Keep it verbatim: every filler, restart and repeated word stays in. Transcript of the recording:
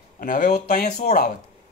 અને હવે હોત તો અહીંયા સોળ આવત.